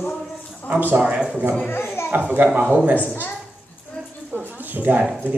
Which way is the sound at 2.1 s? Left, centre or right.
Right.